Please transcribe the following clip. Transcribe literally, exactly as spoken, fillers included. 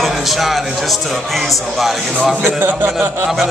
And shining just to appease somebody. You know, I'm gonna, I'm gonna, I'm gonna.